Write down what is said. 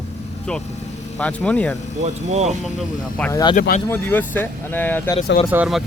ચોથો. પાંચમો ને યાર? પાંચમો. મંગળ, બુધ, હા, પાંચ. આજે પાંચમો દિવસ છે અને અત્યારે સવાર સવારમાં.